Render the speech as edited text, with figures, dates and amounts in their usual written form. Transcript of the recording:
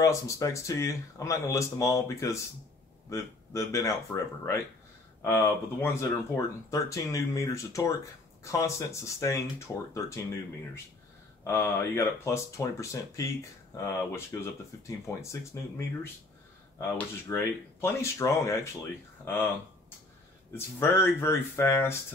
Out some specs to you. I'm not going to list them all because they've been out forever, right? But the ones that are important, 13 Newton meters of torque, constant sustained torque, 13 Newton meters. You got a plus 20% peak, which goes up to 15.6 Newton meters, which is great. Plenty strong, actually. It's very, very fast.